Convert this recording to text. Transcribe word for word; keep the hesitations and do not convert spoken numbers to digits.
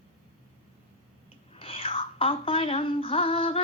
অপরম ভাব।